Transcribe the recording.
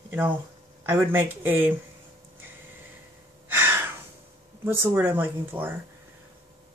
You know, I would make a, what's the word I'm looking for?